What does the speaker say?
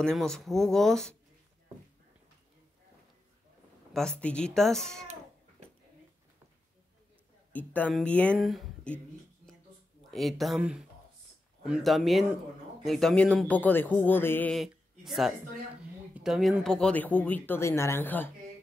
Ponemos jugos, pastillitas y también un poco de jugo de sal y también un poco de juguito de naranja.